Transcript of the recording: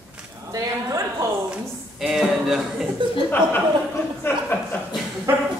Damn good poems. And.